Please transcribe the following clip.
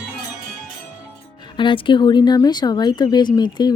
আর আজকে হরিনামে সবাই তো বেশ মেতেই।